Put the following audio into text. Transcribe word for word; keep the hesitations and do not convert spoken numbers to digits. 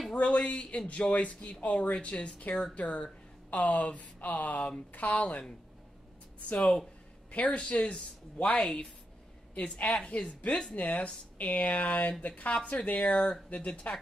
Really enjoy Skeet Ulrich's character of um, Colin. So Parrish's wife is at his business, and the cops are there, the detective.